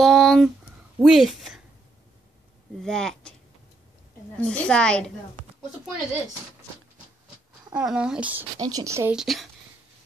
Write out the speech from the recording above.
Along with that on the side. What's the point of this? I don't know. It's entrance stage.